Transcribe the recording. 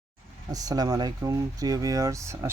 আসসালামু আলাইকুম প্রিয় ভিউয়ার্স।